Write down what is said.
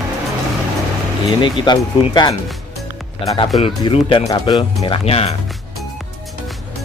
Ini kita hubungkan antara kabel biru dan kabel merahnya.